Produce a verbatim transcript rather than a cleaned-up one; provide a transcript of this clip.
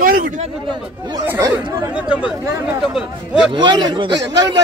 മൂവായിരം.